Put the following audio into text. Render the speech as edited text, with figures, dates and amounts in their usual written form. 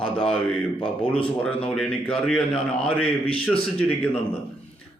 അതാ പൗലോസ് പറയുന്ന പോലെ, എനിക്കറിയാം ഞാൻ ആരെ വിശ്വസിച്ചിരിക്കുന്നെന്ന്.